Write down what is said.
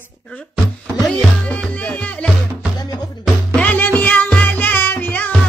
لميا. لميا. لميا.